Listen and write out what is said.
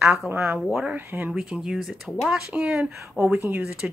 Alkaline water, and we can use it to wash in, or we can use it to